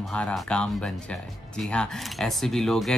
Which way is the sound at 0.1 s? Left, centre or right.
Centre.